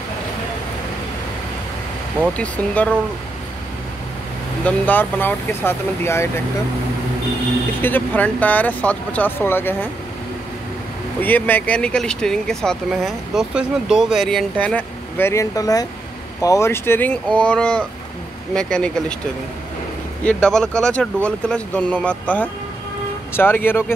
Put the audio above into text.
बहुत ही सुंदर और दमदार बनावट के साथ में दिया है ट्रैक्टर। इसके जो फ्रंट टायर है 750/16 के हैं और ये मैकेनिकल स्टीयरिंग के साथ में है। दोस्तों इसमें दो वेरिएंट है ना, वेरिएंटल है पावर स्टीयरिंग और मैकेनिकल स्टीयरिंग। ये डबल क्लच और डुअल क्लच दोनों में आता है, 4 गियरों के।